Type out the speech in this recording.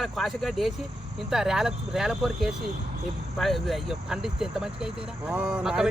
కాశగడ్డ వేసి ఇంత రేల పొరకేసి పండిస్తే ఎంత మంచిగా అయితే.